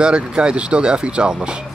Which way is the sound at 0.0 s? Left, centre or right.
Right.